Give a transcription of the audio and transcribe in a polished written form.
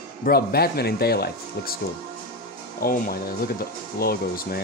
Bro, Batman in daylight looks cool. Oh my god, look at the logos, man.